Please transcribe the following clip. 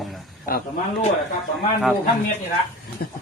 ครับ ประมาณโลนะครับประมาณโล1,000 เมตรนี่ละ